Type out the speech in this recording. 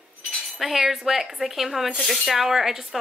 My hair's wet because I came home and took a shower. I just felt